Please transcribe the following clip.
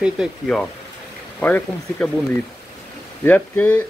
Feito aqui, ó. Olha como fica bonito. E é porque